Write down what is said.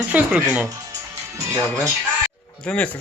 Щось придумав. Добре. Денис,